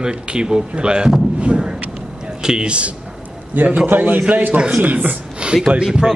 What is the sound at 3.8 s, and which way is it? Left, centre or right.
Speech, right.